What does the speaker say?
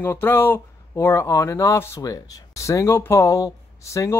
throw or an on and off switch. Single pole, single